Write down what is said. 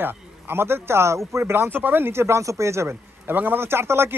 আমাদের উপরে ব্রাঞ্চও পাবেন, নিচে ব্রাঞ্চও পেয়ে যাবেন। এবং আমাদের চারতলা কি?